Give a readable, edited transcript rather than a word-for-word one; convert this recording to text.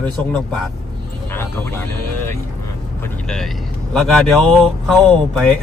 ไปส่งน้องปาด ก็พอดีเลย พอดีเลย แล้วก็เดี๋ยวเข้าไป